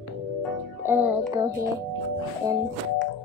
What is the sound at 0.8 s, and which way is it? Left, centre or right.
Child singing, centre.